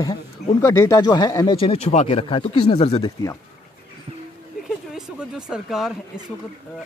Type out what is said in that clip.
उनका डेटा जो है MHA ने छुपा के रखा है, तो किस नज़र से देखती हैं आप? देखिए, जो इस वक्त जो सरकार है, इस वक्त।